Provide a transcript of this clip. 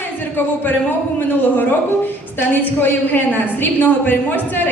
Зіркову перемогу минулого року Станицького Євгена, срібного переможця.